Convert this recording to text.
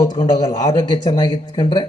ಹೊತ್ಕೊಂಡೋಗಲ್ಲ. ಆರೋಗ್ಯ ಚೆನ್ನಾಗಿ ಇಟ್ಕೊಂಡ್ರೆ.